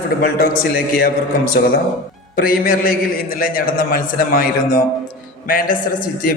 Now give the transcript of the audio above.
Football ടോക്സിലേക്ക് ഏവർക്കും സ്വാഗതം. Premier ലീഗിൽ ഇന്നലെ നടന്ന മത്സരമായിരുന്നു മാഞ്ചസ്റ്റർ സിറ്റി.